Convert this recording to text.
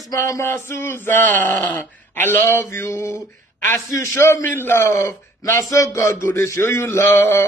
Mama Susan, I love you. As you show me love, na so God go dey show you love.